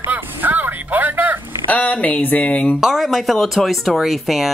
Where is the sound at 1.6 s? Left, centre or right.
Left.